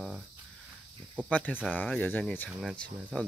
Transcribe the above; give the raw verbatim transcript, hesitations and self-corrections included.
꽃밭에서 여전히 장난치면서.